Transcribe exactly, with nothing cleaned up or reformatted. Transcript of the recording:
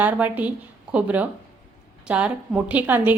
चार वाटी खोबरं, चार मोठे कांदे.